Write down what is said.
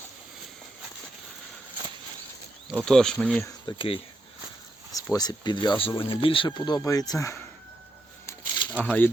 Отож, мені такий спосіб підв'язування більше подобається. Ага.